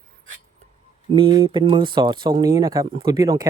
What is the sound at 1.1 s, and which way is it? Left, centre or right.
Speech, centre.